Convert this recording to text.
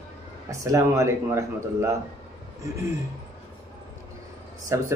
अस्सलामु अलैकुम वरहमतुल्लाह। सबसे।